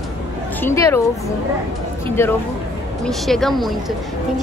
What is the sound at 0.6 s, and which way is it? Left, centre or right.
Speech, centre.